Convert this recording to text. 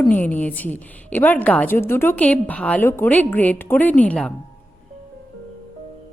নিয়ে নিয়েছি। এবার গাজর দুটোকে ভালো করে গ্রেট করে নিলাম।